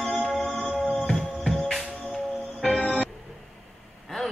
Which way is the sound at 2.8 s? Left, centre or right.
Left.